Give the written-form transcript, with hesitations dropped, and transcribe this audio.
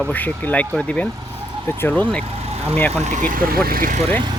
অবশ্যই একটি লাইক করে দিবেন। তো চলুন, আমি এখন টিকিট করব, টিকিট করে।